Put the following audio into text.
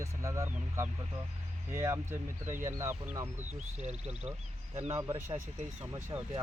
सल्लागार म्हणून काम करतो. हे आमचे मित्र, यांना आपण अमृत ज्यूस शेअर केलं होतं. त्यांना बऱ्याचशा अशी काही समस्या होत्या.